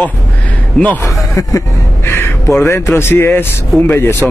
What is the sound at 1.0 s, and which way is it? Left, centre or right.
Speech, left.